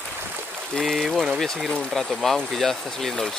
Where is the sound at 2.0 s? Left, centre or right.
Centre.